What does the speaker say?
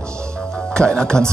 Keiner kann's.